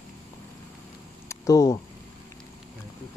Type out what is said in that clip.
Tuh.